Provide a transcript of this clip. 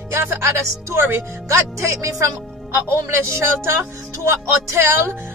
You have to add a story. God take me from a homeless shelter to a hotel.